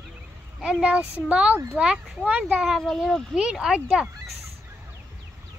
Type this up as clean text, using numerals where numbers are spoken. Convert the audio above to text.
And the small black ones that have a little green are ducks.